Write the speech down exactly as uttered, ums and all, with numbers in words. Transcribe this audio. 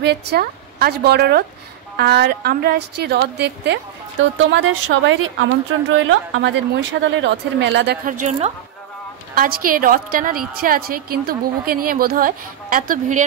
শুভেচ্ছা। আজ বড় রথ, আর আমরা এসেছি রথ দেখতে। তো তোমাদের সবাইরই আমন্ত্রণ রইল আমাদের মহিষাদলের রথের মেলা দেখার জন্য। আজকে রথ টানার ইচ্ছে আছে, কিন্তু বুবুকে নিয়ে বোধহয় এত ভিড়ের।